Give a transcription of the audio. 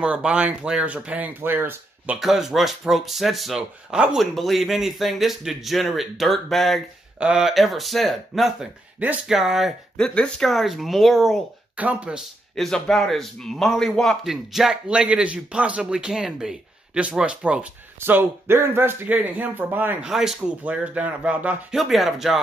Or buying players or paying players because Rush Propst said so. I wouldn't believe anything this degenerate dirtbag ever said. Nothing. This guy's moral compass is about as mollywopped and jack-legged as you possibly can be. This Rush Propst. So they're investigating him for buying high school players down at Valdosta. He'll be out of a job.